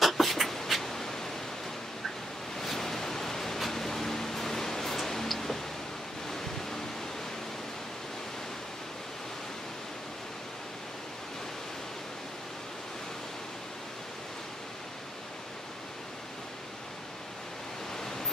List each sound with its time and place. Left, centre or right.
0.0 s beatboxing: centre
0.8 s pink noise: centre
2.6 s a sound: centre
6.3 s waves: centre
17.9 s waves: centre